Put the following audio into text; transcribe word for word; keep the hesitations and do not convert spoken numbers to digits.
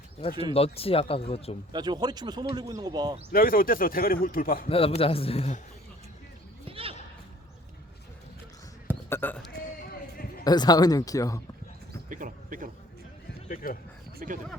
약간 좀 넣지 아까 그거 좀. 야, 지금 허리춤에 손 올리고 있는 거 봐. 나 여기서 어땠어? 대가리 홀- 돌파. 나 나쁘지 않았어요. 상은이 형 귀여워. 뺏겨라, 뺏겨라. 뺏겨. 뺏겨야 돼.